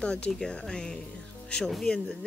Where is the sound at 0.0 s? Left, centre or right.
Centre.